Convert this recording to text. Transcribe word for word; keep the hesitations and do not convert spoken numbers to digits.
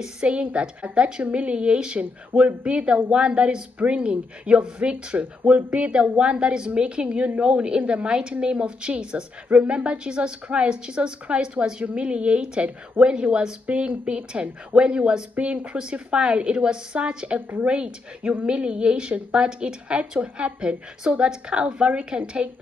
Saying that that humiliation will be the one that is bringing your victory, will be the one that is making you known in the mighty name of Jesus. Remember Jesus Christ. Jesus Christ was humiliated when he was being beaten, when he was being crucified. It was such a great humiliation, but it had to happen so that Calvary can take